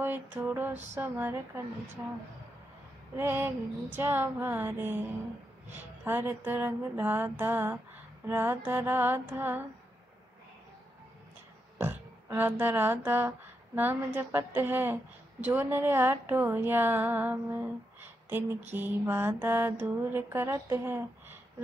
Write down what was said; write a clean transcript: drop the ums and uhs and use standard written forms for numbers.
कोई थोड़ो सो म्हारे कने जा रे जा भारे। थारे तो रंग राधा राधा राधा राधा राधा नाम जपत है जो नर आठों याम, तिनकी बाधा दूर करत है।